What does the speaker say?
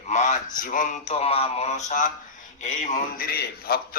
মা জীবন্ত মা মনসা। এই মন্দিরে ভক্ত।